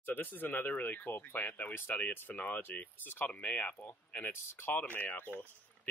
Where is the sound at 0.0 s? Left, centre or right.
Left.